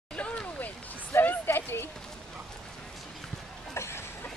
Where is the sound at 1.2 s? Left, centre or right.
Left.